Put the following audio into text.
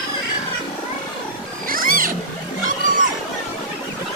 (no speech)